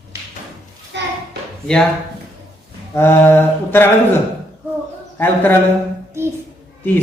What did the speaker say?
या. उत्तर आलं तुझं? हो. काय उत्तर आलं? 30. 30.